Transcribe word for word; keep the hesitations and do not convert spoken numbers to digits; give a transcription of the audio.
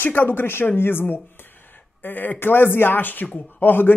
Do cristianismo eclesiástico organizado.